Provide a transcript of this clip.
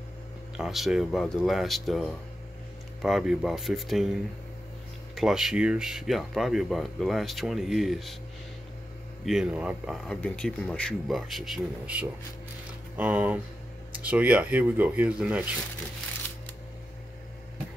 I say about the last, probably about 15 plus years. Yeah, probably about the last 20 years. You know, I've been keeping my shoe boxes, you know, so yeah, here we go. Here's the next one.